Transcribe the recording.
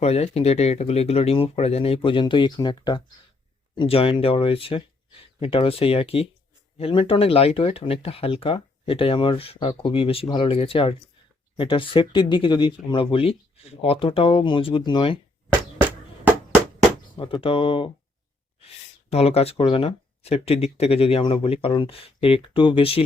করা যায়, কিন্তু এগুলো রিমুভ করা যায় না। এই পর্যন্তই এখানে একটা জয়েন্ট দেওয়া রয়েছে, এটারও সেই একই। হেলমেটটা অনেক লাইট ওয়েট, অনেকটা হালকা, এটাই আমার খুবই বেশি ভালো লেগেছে। আর এটার সেফটির দিকে যদি আমরা বলি, অতটাও মজবুত নয়, অতটাও ভালো কাজ করবে না সেফটির দিক থেকে যদি আমরা বলি, কারণ এর একটু বেশি।